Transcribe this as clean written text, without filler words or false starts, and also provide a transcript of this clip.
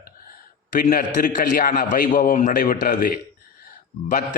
பின்னர் திருக்கல்யாண வைபவம் நடைபெற்றது. பக்த.